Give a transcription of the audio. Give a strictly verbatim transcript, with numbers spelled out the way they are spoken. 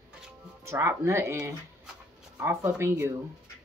Drop nothing off up in you.